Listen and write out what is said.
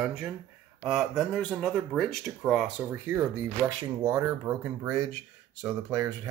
Dungeon. Then there's another bridge to cross over here, the Rushing Water Broken Bridge. So the players would